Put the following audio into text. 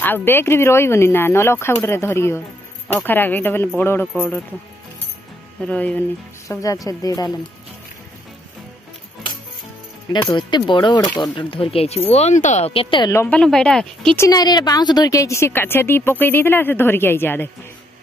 ଆଉ ବେଗରେ ବି ରହିବନି ନା, ନହେଲେ ଅଖା ଗୁଟରେ ଧରିବ। ଅଖାରେ ଏଇଟା ବୋଲେ ବଡ଼ ବଡ଼ କଡ଼ ତ ରହିବନି, ସବୁ ଯାକ ଛେଦି ହେଲାନି। ଏଇଟା ତ ଏତେ ବଡ଼ ବଡ଼ କଡ଼ ଧରିକି ଆଇଛି। ଓମ୍ ତ କେତେ ଲମ୍ବା ଲମ୍ବା। ଏଇଟା କିଛି ନାହିଁ ରେ, ଏଇଟା ବାଉଁଶ ଧରିକି ଆଇଛି। ସେ ଛେଦିକି ପକେଇ ଦେଇଥିଲା, ସେ ଧରିକି ଆଇଛି ଆଦେ।